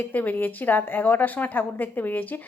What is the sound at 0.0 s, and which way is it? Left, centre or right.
A woman's voice, left.